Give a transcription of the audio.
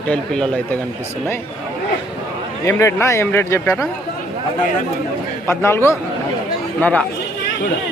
పొట్టేలు పిల్లలు అయితే కనిపిస్తున్నాయి. ఏం రేట్నా? ఏం రేట్ చెప్పారు? 14.5.